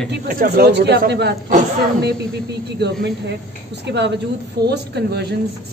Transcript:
अच्छा, सोच की आपने बात की, सिंध में पीपीपी की गवर्नमेंट है, उसके बावजूद फोर्स्ड कन्वर्जन।